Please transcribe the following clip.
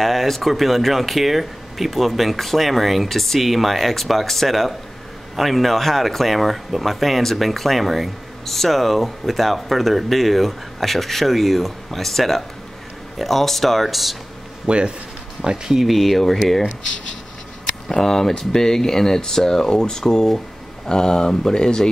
Guys, Corpulent Drunk here. People have been clamoring to see my Xbox setup. I don't even know how to clamor, but my fans have been clamoring. So, without further ado, I shall show you my setup. It all starts with my TV over here. It's big and it's old school, but it is